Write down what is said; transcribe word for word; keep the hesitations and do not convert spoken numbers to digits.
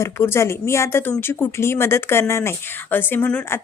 भरपूर झाली, मी आता तुमची कुठलीही मदत करणार नाही, असे म्हणून.